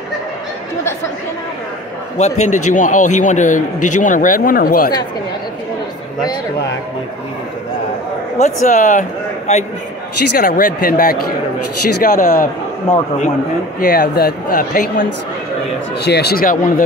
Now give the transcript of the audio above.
Do you want that certain pen out or? What pen did you want? Oh, he wanted to. Did you want a red one or what? I was asking you if you wanted a Well, that's red or black. Might lead into that. Let's. She's got a red pen back. She's got a marker one. Pen? Yeah, the paint ones. Oh, yes, yes. Yeah, she's got one of those.